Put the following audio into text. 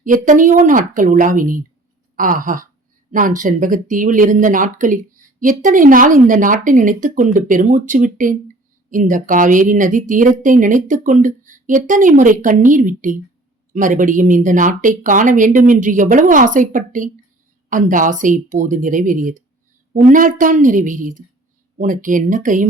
எத்தனையோ நாட்கள் உலாவினேன். ஆஹா, நான் செண்பகத்தீவில் இருந்த நாட்களில் எத்தனை நாள் இந்த நாட்டை நினைத்து கொண்டு பெருமூச்சு விட்டேன். இந்த காவேரி நதி தீரத்தை நினைத்து கொண்டு எத்தனை முறை கண்ணீர் விட்டேன். மறுபடியும் இந்த நாட்டை காண வேண்டும் என்று எவ்வளவு ஆசைப்பட்டேன். அந்த ஆசை இப்போது நிறைவேறியது. உன்னால் தான் நிறைவேறியது. உனக்கு என்ன கை